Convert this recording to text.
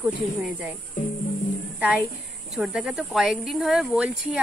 কঠিন হয়ে যায়। তাই ছোটদাকে তো কয়েকদিন ধরে বলছি।